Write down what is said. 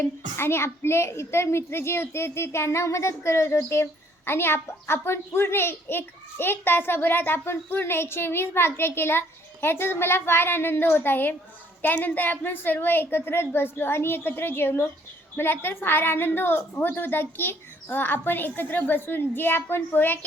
आणि आपले इतर मित्र जे होते ते त्यांना मदत करत होते आणि आपण पूर्ण एक एक तासाभरात आपण पूर्ण 120 भाकऱ्या केल्या, ह्याचाच मला फार आनंद होत आहे. त्यानंतर आपण सर्व एकत्रच बसलो आणि एकत्र जेवलो. मला तर फार आनंद होत होता की आपण एकत्र बसून जे आपण पोळ्या.